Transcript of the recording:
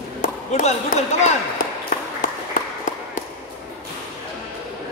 Good one, good one, come on.